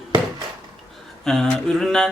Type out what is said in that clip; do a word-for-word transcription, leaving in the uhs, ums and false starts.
Ee, ürünler.